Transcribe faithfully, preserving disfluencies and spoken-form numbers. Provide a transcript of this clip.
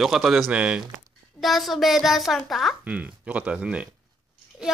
よかったですね。ダース・ベイダーサンタ。うん、よかったですね。。